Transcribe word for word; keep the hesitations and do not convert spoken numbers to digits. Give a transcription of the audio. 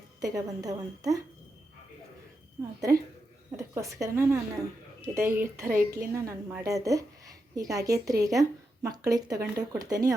ಮೆತ್ತಗೆ ಬಂದವಂತ. ಆದರೆ ಅದಕ್ಕೋಸ್ಕರನ ನಾನು ಇದೇ ಈ ಥರ ಇಡ್ಲಿನ ನಾನು ಮಾಡೋದು. ಈಗ ಆಗೈತ್ರಿ. ಈಗ ಮಕ್ಳಿಗೆ ತಗೊಂಡು ಕೊಡ್ತೇನೆ.